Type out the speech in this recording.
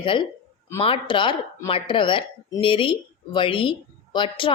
மாற்றார் மற்றவர், நெறி வழி, வற்றாமை.